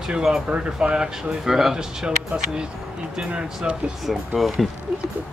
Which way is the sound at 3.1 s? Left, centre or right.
Right.